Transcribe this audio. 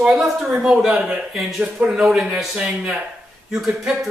So I left the remote out of it and just put a note in there saying that you could pick the